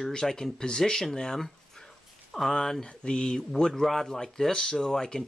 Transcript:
I can position them on the wood rod like this so I can